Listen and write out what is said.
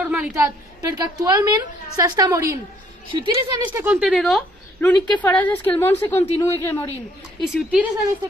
Normalitat, perquè actualment s'està morint. Si ho tires en este contenedor, l'únic que faràs és que el món se continuï morint. I si ho tires en este